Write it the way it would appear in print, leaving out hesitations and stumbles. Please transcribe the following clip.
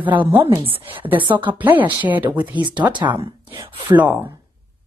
Several moments the soccer player shared with his daughter, Flo.